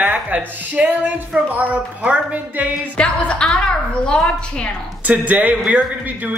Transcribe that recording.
Back a challenge from our apartment days. That was on our vlog channel. Today we are going to be doing